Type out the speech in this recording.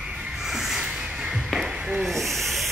Ooh.